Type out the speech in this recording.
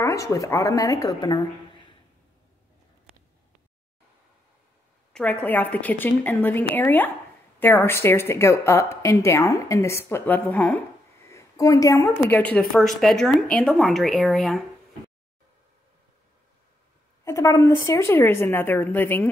Garage with automatic opener. Directly off the kitchen and living area, there are stairs that go up and down in this split level home. Going downward, we go to the first bedroom and the laundry area. At the bottom of the stairs, there is another living